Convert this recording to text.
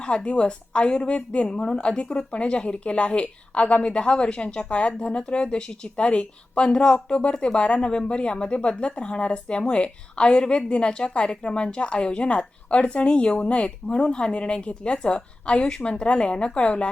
हा दिवस आयुर्वेद दिन म्हणून अधिकृतपणे जाहीर केला आहे. आगामी 10 वर्षांच्या काळात धनत्रयोदशीची तारीख 15 ऑक्टोबर ते 12 नोव्हेंबर यामध्ये बदलत राहणार असल्यामुळे आयुर्वेद दिनाच्या कार्यक्रमांच्या आयोजनात अडचणी येऊ नयेत म्हणून हा निर्णय घेतल्याचं आयुष मंत्रालयानं कळवलं.